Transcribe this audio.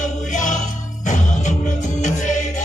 (no speech)